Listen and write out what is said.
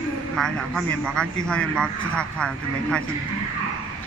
买两块面包，刚第一块面包吃太快了，就没拍视频。